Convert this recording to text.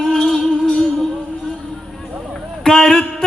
കരുത്ത.